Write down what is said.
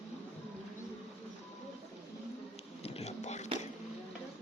Леопарды.